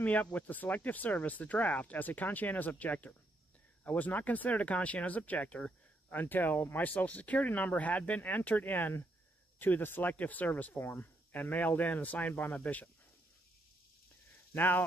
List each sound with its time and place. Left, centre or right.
0.0 s speech: centre
14.5 s speech: left